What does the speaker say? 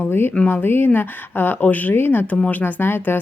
малина, ожина, то можна, знаєте,